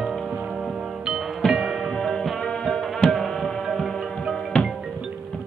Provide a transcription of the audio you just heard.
(no speech)